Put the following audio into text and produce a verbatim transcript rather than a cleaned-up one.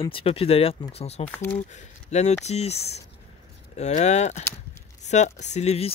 Un petit papier d'alerte, donc ça on s'en fout. La notice, voilà. Ça, c'est les vis.